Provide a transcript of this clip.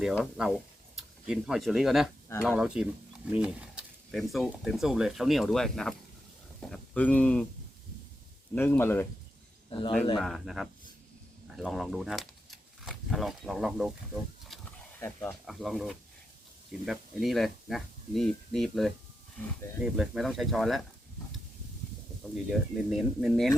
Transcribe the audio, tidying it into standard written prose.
เดี๋ยวเรา กินหอยเชอรี่ก่อนนะลองเราชิมมีเต็มสู้เต็มสู้เลยข้าวเหนียวด้วยนะครับ เพิ่ง นึ่งมาเลย นึ่งมานะครับ ลองดูนะครับ ลองดู แซ่บป่ะ ลองดู กินแบบไอ้นี่เลยนะนีบเลย นีบเลยไม่ต้องใช้ช้อนแล้ว ต้องเยอะๆเน้นๆเน้นๆ